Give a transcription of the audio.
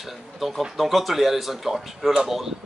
De kontrollerar ju såklart, rullar boll.